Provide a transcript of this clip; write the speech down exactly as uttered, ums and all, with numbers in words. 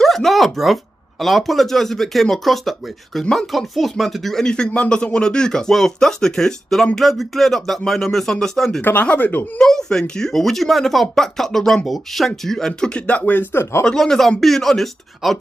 Nah, bruv. And I apologise if it came across that way, because man can't force man to do anything man doesn't want to do, cuz. Well, if that's the case, then I'm glad we cleared up that minor misunderstanding. Can I have it though? No, thank you. Well, would you mind if I backed out the Rambo, shanked you, and took it that way instead, huh? As long as I'm being honest, I'll